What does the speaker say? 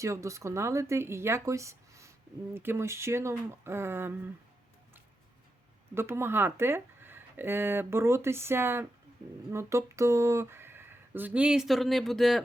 Його вдосконалити і якось якимось чином допомагати боротися. Ну, тобто, з однієї сторони буде.